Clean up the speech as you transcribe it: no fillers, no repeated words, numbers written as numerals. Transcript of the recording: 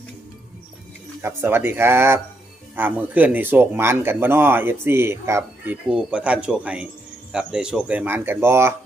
ครับสวัสดีครับ มื้อคืนนี่โชคหมานกันบ่น้อ FC ครับที่ผู้ประท่านโชคให้ครับได้โชคได้หมานกันบ่